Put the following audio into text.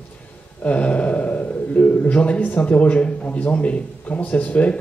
Le journaliste s'interrogeait en disant mais comment ça se fait?